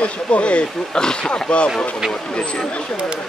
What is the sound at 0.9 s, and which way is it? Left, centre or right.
Speech, left.